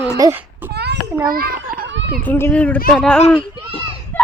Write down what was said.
ഉണ്ട്. പിന്നെ ഇതിന്റെ വീട് തരാം.